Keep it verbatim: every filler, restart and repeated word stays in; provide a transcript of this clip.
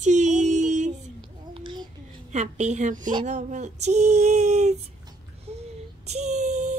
Cheese. Happy, happy little cheese. Cheese.